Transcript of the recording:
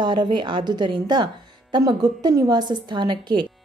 ಆದುದರಿಂದ ತಮ್ಮ ಗುಪ್ತ ನಿವಾಸ ಸ್ಥಾನಕ್ಕೆ.